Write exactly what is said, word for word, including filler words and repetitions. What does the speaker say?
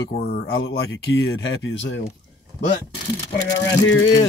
Where I look like a kid, happy as hell. But what I got right here is.